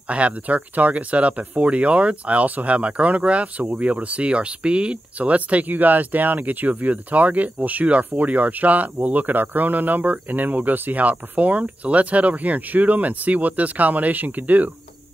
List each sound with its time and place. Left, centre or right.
0.1 s speech: right